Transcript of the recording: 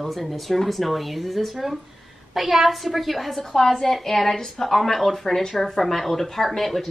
In this room because no one uses this room. But yeah, super cute. Has a closet, and I just put all my old furniture from my old apartment, which